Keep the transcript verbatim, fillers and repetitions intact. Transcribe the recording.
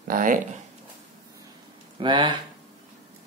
Đấy. Và.